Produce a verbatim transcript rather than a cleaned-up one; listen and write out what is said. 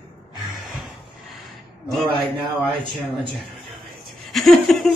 All right, now I challenge.